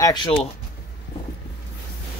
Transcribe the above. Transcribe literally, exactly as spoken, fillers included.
Actual.